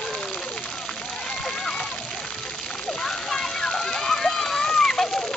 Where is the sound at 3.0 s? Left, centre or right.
Centre.